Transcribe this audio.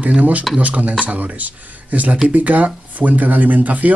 Tenemos los condensadores. Es la típica fuente de alimentación.